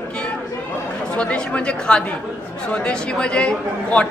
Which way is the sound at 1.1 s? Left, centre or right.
Centre.